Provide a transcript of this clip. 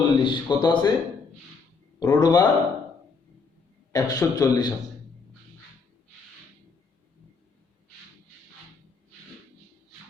কত আছে? Root over 140 আছে।